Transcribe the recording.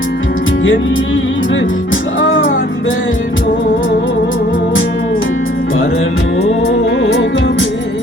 என்று காண்பேனோ பரலோகமே.